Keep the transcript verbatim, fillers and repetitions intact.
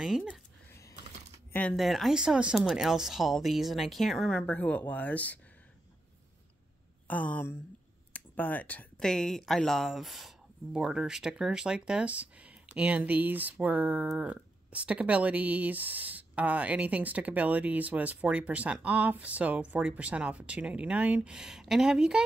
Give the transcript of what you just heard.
And then I saw someone else haul these, and I can't remember who it was. Um, but they, I love border stickers like this. And these were Stickabilities. Uh, anything Stickabilities was forty percent off. So forty percent off of two ninety-nine. And have you guys